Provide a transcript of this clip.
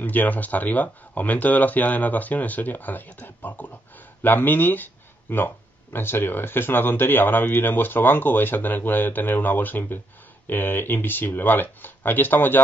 Llenos hasta arriba. Aumento de velocidad de natación, en serio. Anda, que te por culo. Las minis, no. En serio, es que es una tontería. Van a vivir en vuestro banco, vais a tener que tener una bolsa invisible. Vale, aquí estamos ya.